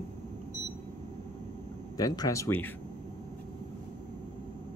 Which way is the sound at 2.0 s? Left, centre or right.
Centre.